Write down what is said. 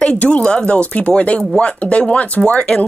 They do love those people, or they once were in